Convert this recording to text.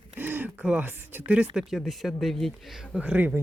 Клас, 459 гривень.